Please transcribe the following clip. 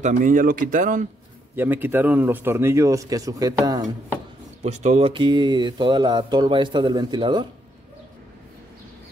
También ya lo quitaron, ya me quitaron los tornillos que sujetan pues todo aquí, toda la tolva esta del ventilador.